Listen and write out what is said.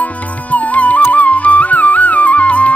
(no speech)